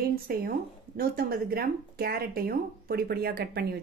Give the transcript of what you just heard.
பீன்ஸையும் 150 gram கேரட்டையும் பொடி பொடியாக cut பண்ணி.